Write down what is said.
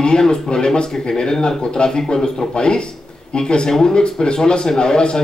Los problemas que genera el narcotráfico en nuestro país y que, según lo expresó la senadora.